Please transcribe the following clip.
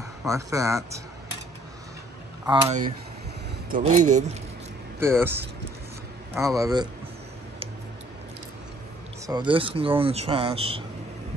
Like that. I deleted this out of it. So this can go in the trash.